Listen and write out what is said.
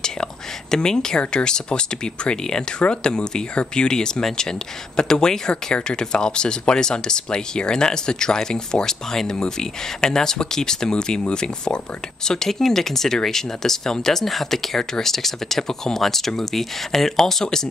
Detail. The main character is supposed to be pretty, and throughout the movie her beauty is mentioned, but the way her character develops is what is on display here, and that is the driving force behind the movie, and that's what keeps the movie moving forward. So taking into consideration that this film doesn't have the characteristics of a typical monster movie, and it also isn't